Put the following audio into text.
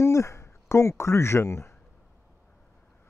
In conclusion.